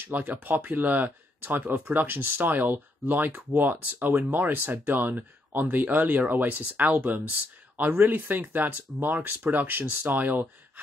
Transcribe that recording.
Like a popular type of production style like what Owen Morris had done on the earlier Oasis albums. I really think that Mark's production style